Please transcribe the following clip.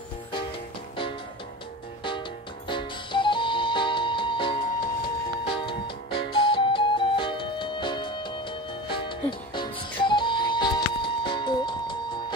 Okay, let's try.